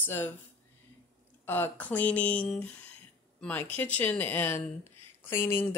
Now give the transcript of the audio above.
Of cleaning my kitchen and cleaning the